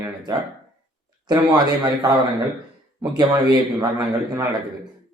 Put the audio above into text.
நினச்சா திரும்பவும் அதே மாதிரி கலவரங்கள், முக்கியமான விஐபி மரணங்கள் இந்த மாதிரி நடக்குது.